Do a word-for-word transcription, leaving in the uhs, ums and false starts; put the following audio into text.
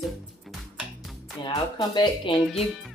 And I'll come back and give.